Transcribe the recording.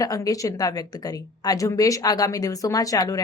અંગે ચિંતા વ્યક્ત કરી. આ ઝુંબેશ આગામી દિવસોમાં ચાલુ.